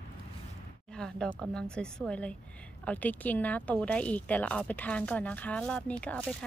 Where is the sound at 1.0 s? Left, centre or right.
Centre.